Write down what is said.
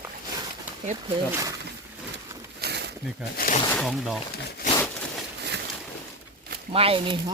เห็ดเผิ้ง นี่ก็สองดอก ไม้นี่